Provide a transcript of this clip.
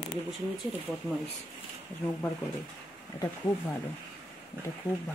যে বসে রয়েছে, এটা বদমাইশ, এটা নখ বার করে। এটা খুব ভালো, এটা খুব ভালো।